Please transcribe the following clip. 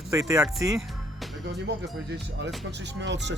Tutaj tej akcji? Tego nie mogę powiedzieć, ale skończyliśmy o trzeciej.